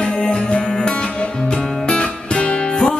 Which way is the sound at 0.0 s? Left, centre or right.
Left.